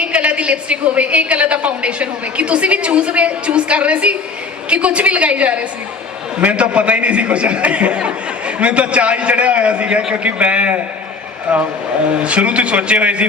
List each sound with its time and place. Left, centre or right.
0.0 s a woman's voice: right
12.2 s a woman's voice: right